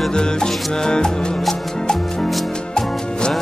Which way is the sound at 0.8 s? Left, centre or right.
Left.